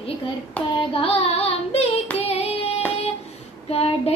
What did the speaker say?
கற்பகாம்பிகே. கடை.